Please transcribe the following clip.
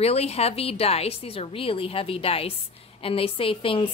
Really heavy dice. These are really heavy dice. And they say things